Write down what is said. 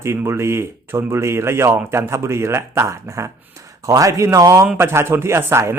จีนบุรี ชลบุรี ระยอง จันทบุรี และตราดนะฮะ ขอให้พี่น้องประชาชนที่อาศัย